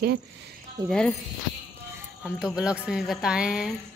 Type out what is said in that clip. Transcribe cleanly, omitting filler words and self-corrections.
इधर हम तो ब्लॉग्स में बताए हैं।